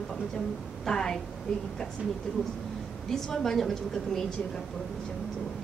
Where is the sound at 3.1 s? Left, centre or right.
Centre.